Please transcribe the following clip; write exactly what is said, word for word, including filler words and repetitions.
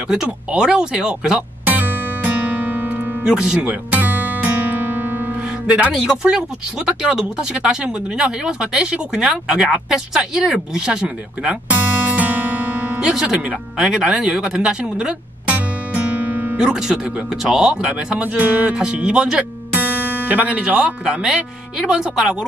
근데 좀 어려우세요. 그래서 이렇게 치시는 거예요. 근데 나는 이거 pulling off 죽었다 깨어나도 못하시겠다 하시는 분들은요, 일 번 손가락 떼시고 그냥 여기 앞에 숫자 일을 무시하시면 돼요. 그냥 이렇게 치셔도 됩니다. 만약에 나는 여유가 된다 하시는 분들은 이렇게 치셔도 되고요. 그쵸? 그 다음에 삼 번 줄, 다시 이 번 줄 개방현이죠. 그 다음에 일 번 손가락으로.